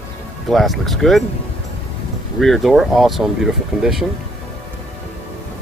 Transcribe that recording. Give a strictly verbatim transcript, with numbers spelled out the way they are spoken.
Glass looks good. Rear door also in beautiful condition.